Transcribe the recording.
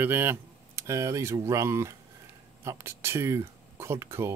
There, these will run up to 2 quadcore